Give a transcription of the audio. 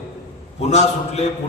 पुन्हा सुटले.